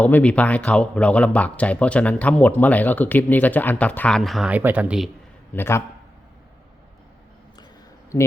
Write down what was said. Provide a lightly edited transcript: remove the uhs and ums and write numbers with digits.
ก็ไม่มีพระให้เขาเราก็ลำบากใจ เพราะฉะนั้นทั้งหมดเมื่อไหร่ก็คือคลิปนี้ก็จะอันตรธานหายไปทันทีนะครับ